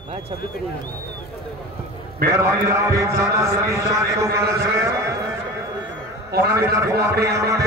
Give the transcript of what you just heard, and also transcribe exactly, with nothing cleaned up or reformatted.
मैं छब्बीस तरीक। मेहरबानी जनाब पीरज़ादा समीर शाह नेको काला साहब, उन्होंने तरफों अपनी आमद।